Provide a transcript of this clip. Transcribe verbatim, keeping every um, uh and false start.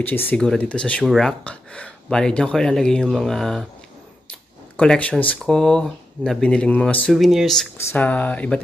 Which is siguro dito sa shoe rack. Bale, dyan ko ilalagay yung mga collections ko na biniling mga souvenirs sa iba't